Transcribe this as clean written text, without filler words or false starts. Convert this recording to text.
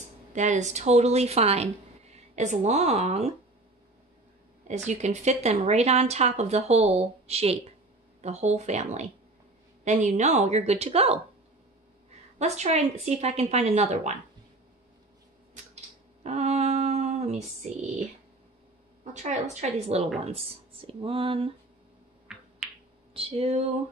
That is totally fine, as long as you can fit them right on top of the whole shape, the whole family. Then you know you're good to go. Let's try and see if I can find another one. Let me see. Let's try these little ones. Let's see, 1, 2.